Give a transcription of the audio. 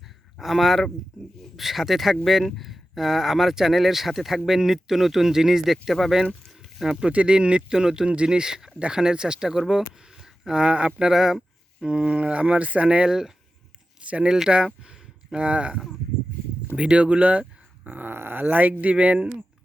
আমার সাথে থাকবেন, আমার চ্যানেলের সাথে থাকবেন, নিত্য নতুন জিনিস দেখতে পাবেন। প্রতিদিন নিত্য নতুন জিনিস দেখানোর চেষ্টা করব। আপনারা আমার চ্যানেলটা ভিডিওগুলো লাইক দিবেন।